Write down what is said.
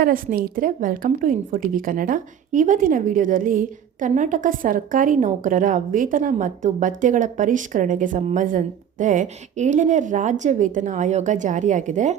ನಮಸ್ಕಾರ ಸ್ನೇಹಿತರೆ, welcome to Info TV Kannada. ಇವತ್ತಿನ ವಿಡಿಯೋದಲ್ಲಿ ಕರ್ನಾಟಕ ಸರ್ಕಾರಿ ನೌಕರರ ವೇತನ ಮತ್ತು ಭತ್ಯೆಗಳ ಪರಿಷ್ಕರಣೆಗೆ ಸಂಬಂಧಿಸಿದಂತೆ ಏಳನೇ ರಾಜ್ಯ ವೇತನ ಆಯೋಗ ಜಾರಿಯಾಗಿದೆ.